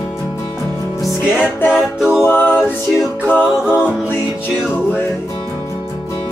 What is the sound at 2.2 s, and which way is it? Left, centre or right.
Music, left.